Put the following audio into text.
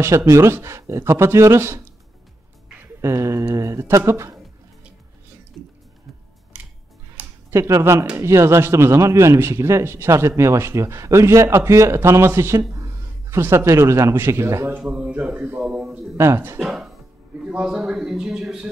Başlatmıyoruz. Kapatıyoruz. Takıp tekrardan cihazı açtığımız zaman güvenli bir şekilde şarj etmeye başlıyor. Önce aküyü tanıması için fırsat veriyoruz yani bu şekilde. Cihazı açmadan önce aküyü bağlamamız gerekiyor. Evet. Peki bazen böyle ince ince bir ses